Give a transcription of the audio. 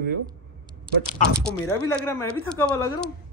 हुए हो, बट आपको मेरा भी लग रहा है, मैं भी थका हुआ लग रहा हूँ।